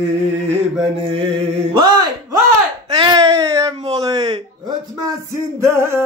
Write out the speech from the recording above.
Beni. Vay vay. Ey emmoğlu. Ötmesin de.